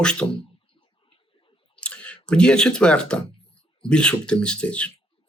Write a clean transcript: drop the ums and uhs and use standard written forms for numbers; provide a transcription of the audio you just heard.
Коштом. Подія четверта, більш оптимістична.